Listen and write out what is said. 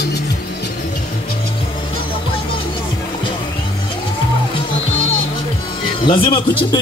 Lazima kuchimbe.